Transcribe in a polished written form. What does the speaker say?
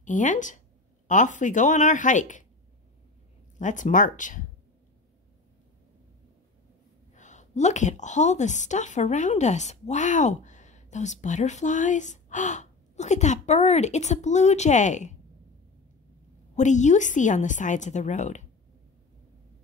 And off we go on our hike. Let's march. Look at all the stuff around us. Wow, those butterflies. Look at that bird. It's a blue jay. What do you see on the sides of the road?